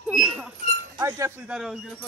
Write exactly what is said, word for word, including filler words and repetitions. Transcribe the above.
I definitely thought I was gonna.